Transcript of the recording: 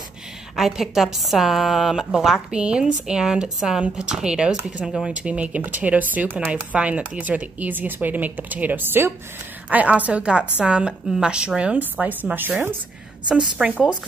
I picked up some black beans and some potatoes because I'm going to be making potato soup, and I find that these are the easiest way to make the potato soup. I also got some mushrooms, sliced mushrooms, some sprinkles.